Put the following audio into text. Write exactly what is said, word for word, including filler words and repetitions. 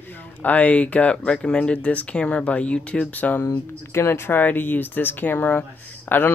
I got recommended this camera by YouTube, so I'm gonna try to use this camera. I don't